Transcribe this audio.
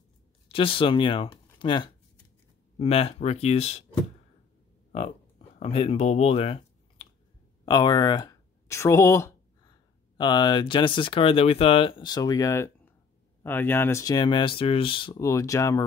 Just some, you know, meh rookies. Oh, I'm hitting Bol Bol there. Our troll Genesis card that we thought. So we got Giannis Jam Masters, little John.